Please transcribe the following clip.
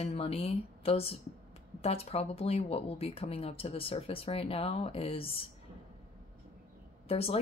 And money, that's probably what will be coming up to the surface right now, is there's